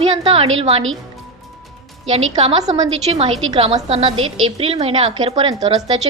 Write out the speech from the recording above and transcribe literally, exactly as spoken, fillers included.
अभियंता अनिल वाणी यांनी कामासंबंधीची माहिती ग्रामस्थांना देत एप्रिल महिन्याअखेरपर्यंत रस्त्याचे.